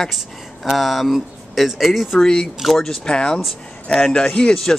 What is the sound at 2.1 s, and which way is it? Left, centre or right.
Speech, centre.